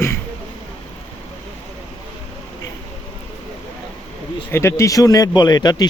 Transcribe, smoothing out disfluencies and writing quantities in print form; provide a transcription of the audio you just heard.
এটা tissue net বলে, এটা।